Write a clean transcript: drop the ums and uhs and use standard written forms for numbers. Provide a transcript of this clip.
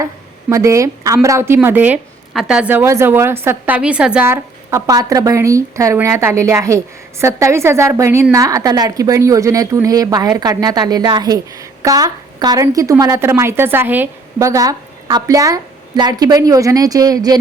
मध्ये अमरावतीमध्ये आता जवळजवळ 27,000 अपात्र बहिणी ठरवण्यात आलेले आहे. 27,000 बहिणींना आता लाडकी बहीण योजनेतून हे बाहेर काढण्यात आलेलं आहे. का? कारण की तुम्हाला तर माहीतच आहे. बघा, आपल्या लाडकी बहीण योजनेचे जे